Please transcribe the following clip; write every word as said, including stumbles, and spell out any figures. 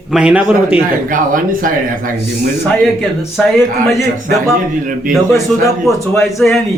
महिनाभर होते नाही, इथं. गावाने सहाय्य सांगितली मदत सहाय्य केलं. सहाय्यक म्हणजे डबा सहाय्य दिलं, डबा सुद्धा पोचवायचं ह्यांनी.